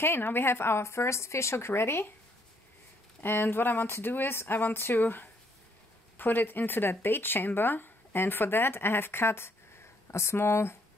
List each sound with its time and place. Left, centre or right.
0.0 s speech: left
3.2 s speech: left